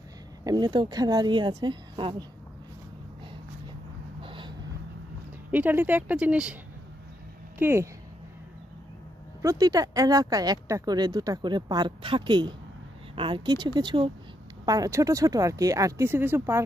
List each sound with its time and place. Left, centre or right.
0.4 s speech: centre
4.2 s a sound: right
5.5 s speech: centre
7.5 s speech: centre
9.4 s speech: centre